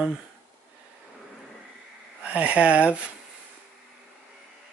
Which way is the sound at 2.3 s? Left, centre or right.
Right.